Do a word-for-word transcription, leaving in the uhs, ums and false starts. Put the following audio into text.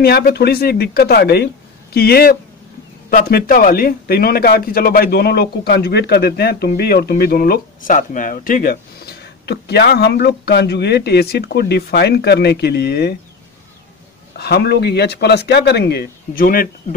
यहाँ पे थोड़ी सी एक दिक्कत आ गई कि ये प्राथमिकता वाली, तो इन्होंने कहा कि चलो भाई दोनों लोग को कॉन्जुगेट कर देते हैं, तुम भी और तुम भी दोनों लोग साथ में आए हो, ठीक है। तो क्या हम लोग कॉन्जुगेट एसिड को डिफाइन करने के लिए हम लोग H plus क्या करेंगे, डोनेट।